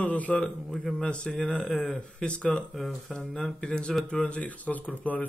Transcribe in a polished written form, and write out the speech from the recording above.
Dostlar, bugün mən sizə yenə fizika fənnindən birinci və dördüncü ixtisas qrupları.